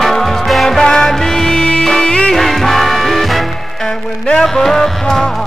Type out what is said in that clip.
Stand by me, and we'll never part.